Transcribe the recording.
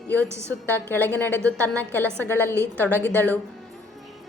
ಯೋಚಿಸುತ್ತ ಕೆಳಗೆ ನಡೆದು ತನ್ನ ಕೆಲಸಗಳಲ್ಲಿ ತೊಡಗಿದಳು.